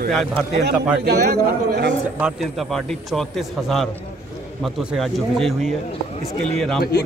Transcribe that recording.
आज भारतीय जनता पार्टी 34,000 मतों से आज जो विजयी हुई है, इसके लिए रामपुर।